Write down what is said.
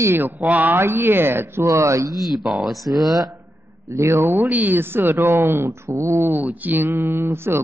华叶作一宝色，琉璃色中出金色。